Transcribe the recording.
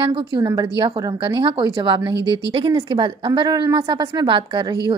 को क्यों नंबर दिया खुर्रम का। नेहा कोई जवाब नहीं देती। लेकिन इसके बाद अंबर और अलमास आपस में बात कर रही।